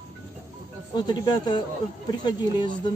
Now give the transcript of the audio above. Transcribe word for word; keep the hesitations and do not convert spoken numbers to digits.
Вот ребята приходили с